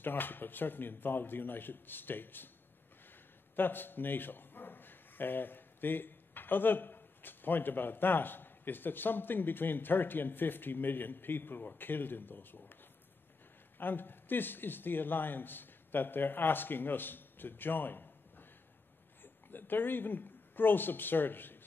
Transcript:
Started, but certainly involved the United States. That's NATO. The other point about that is that something between 30 and 50 million people were killed in those wars. And this is the alliance that they're asking us to join. There are even gross absurdities.